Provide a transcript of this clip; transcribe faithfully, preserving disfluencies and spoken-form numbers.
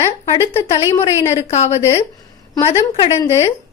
அடுத்த தலைமுறையினருக்காவது மதம் கடந்து.